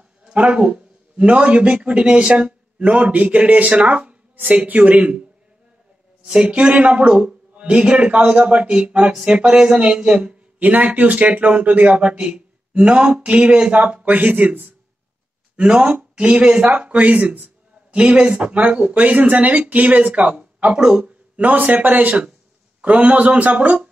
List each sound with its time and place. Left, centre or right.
0.3 s a man's voice: centre
6.2 s speech: centre
15.5 s speech: centre